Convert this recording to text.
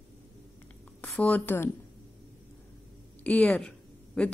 Fourth one, ear with.